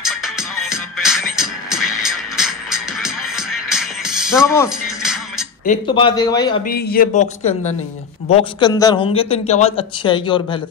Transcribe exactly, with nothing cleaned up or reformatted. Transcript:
देखो बॉस, एक तो बात है भाई, अभी ये बॉक्स के अंदर नहीं है, बॉक्स के अंदर होंगे तो इनकी आवाज अच्छी आएगी और बेहतर।